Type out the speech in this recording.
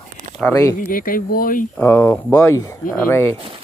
Are. Bigay kay boy. Oh, boy. Are.